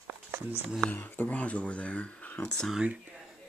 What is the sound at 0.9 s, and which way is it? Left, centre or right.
Speech, left.